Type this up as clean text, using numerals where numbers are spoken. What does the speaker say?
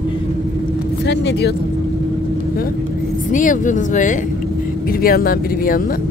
Sen ne diyordun? Hı? Siz ne yapıyorsunuz böyle? Biri bir yandan biri bir yandan.